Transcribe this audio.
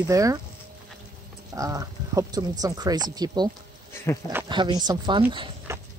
There. Hope to meet some crazy people, having some fun.